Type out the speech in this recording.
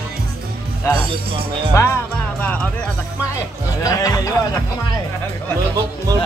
បាទបាទបាទអត់ទេអត់តែខ្មែរយកតែខ្មែរ មើលមុខមើល។